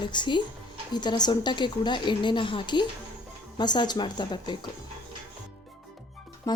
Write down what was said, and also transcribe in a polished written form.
ಮಲಗಿಸಿ ಈ ಥರ ಸೊಂಟಕ್ಕೆ ಕೂಡ ಎಣ್ಣೆನ ಹಾಕಿ ಮಸಾಜ್ ಮಾಡ್ತಾ ಬರಬೇಕು.